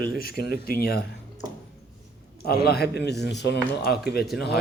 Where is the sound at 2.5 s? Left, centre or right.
Left.